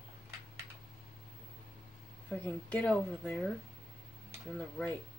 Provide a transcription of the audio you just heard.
If I can get over there in the right